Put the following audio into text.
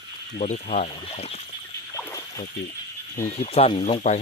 บ่ได้ถ่ายนะครับ ก็สิมีคลิปสั้นลงไป